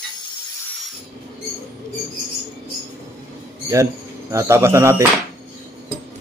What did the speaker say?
Yan, natabas na natin.